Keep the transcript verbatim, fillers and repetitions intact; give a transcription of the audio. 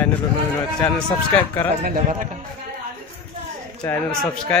Channel channel subscribe करा, channel subscribe.